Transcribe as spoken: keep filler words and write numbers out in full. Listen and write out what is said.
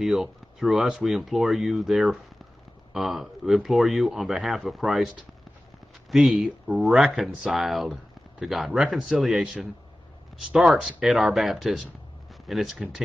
Appeal through us. We implore you there, uh, we implore you on behalf of Christ, be reconciled to God. Reconciliation starts at our baptism, and it's continued.